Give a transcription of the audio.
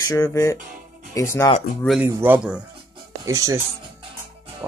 Of it, it's not really rubber. It's just